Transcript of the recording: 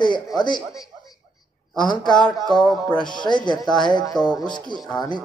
यदि अहंकार को प्रश्रय देता है तो उसकी हानि।